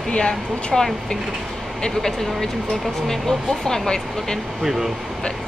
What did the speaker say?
Yeah, we'll try and think of, maybe we'll get to Norwich and vlog or something. We'll find ways of vlogging. We will. But